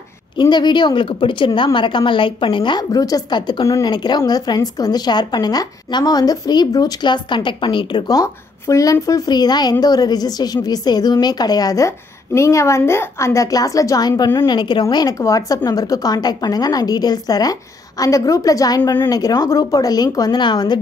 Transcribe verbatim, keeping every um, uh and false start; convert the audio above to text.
இந்த வீடியோ உங்களுக்கு பிடிச்சிருந்தா மறக்காமல் லைக் பண்ணுங்கள். ப்ரூச்சஸ் கற்றுக்கணும்னு நினைக்கிற உங்கள் ஃப்ரெண்ட்ஸ்க்கு வந்து ஷேர் பண்ணுங்கள். நம்ம வந்து free brooch class conduct பண்ணிகிட்ருக்கோம். Full and full free தான், எந்த ஒரு ரிஜிஸ்ட்ரேஷன் ஃபீஸ் எதுவுமே கிடையாது. நீங்கள் வந்து அந்த கிளாஸில் ஜாயின் பண்ணணும்னு நினைக்கிறவங்க எனக்கு வாட்ஸ்அப் நம்பருக்கு காண்டாக்ட் பண்ணுங்கள், நான் டீட்டெயில்ஸ் தரேன். அந்த குரூப்பில் ஜாயின் பண்ணணும்னு நினைக்கிறவங்க குரூப்போட லிங்க் வந்து நான் வந்து